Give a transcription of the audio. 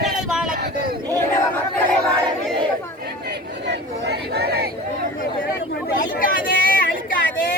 வாழ விடு. அழிக்காதே, அழிக்காதே.